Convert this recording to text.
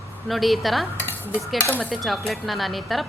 ನೋಡಿ, ಈ ಥರ ಬಿಸ್ಕೆಟು ಮತ್ತು ಚಾಕ್ಲೇಟ್ನ ನಾನು ಈ ಥರ.